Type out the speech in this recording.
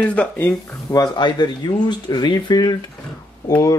The ink was either used, refilled, or